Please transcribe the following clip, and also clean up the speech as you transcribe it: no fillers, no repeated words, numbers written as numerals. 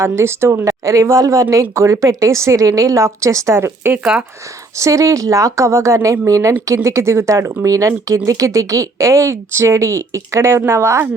అందిస్తూ రివాల్వర్ని గురిపెట్టి సిరిని లాక్ చేస్తారు. ఇక సిరి లాక్ అవ్వగానే మీనన్ కిందికి దిగుతాడు. మీనన్ కిందికి దిగి, ఏ జేడి ఇక్కడే ఉన్నావా?